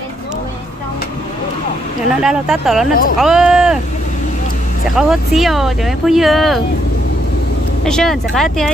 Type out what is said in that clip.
Nó đã là ta tỏ nó sẽ có hết xíu cho mấy phụ yêu. Sơn sẽ có tiền.